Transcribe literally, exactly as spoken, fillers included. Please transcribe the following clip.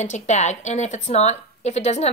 Bag. And if it's not, if it doesn't have